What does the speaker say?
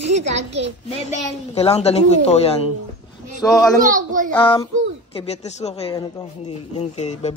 Kailangan dalhin ko ito yan. So, alam niyo, kay Beatrice ko, kay ano to, hindi, yun kay.